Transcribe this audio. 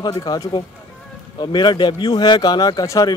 दिखा चुका हूँ। मेरा डेब्यू है काना कच्छा।